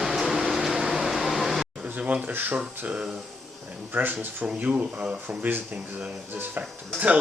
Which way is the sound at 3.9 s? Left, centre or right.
Right.